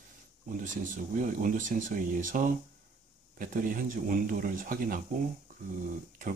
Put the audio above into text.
온도 센서고요. 온도 센서에 의해서 배터리 현재 온도를 확인하고 그 결과.